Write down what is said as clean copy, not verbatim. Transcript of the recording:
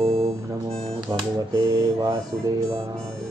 ॐ नमो भगवते वासुदेवाय।